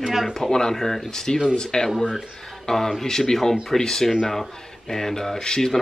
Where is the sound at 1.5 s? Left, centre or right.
Left.